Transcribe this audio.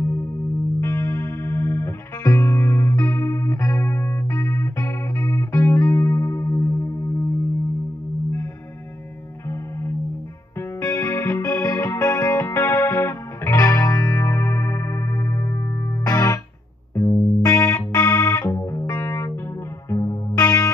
(no speech)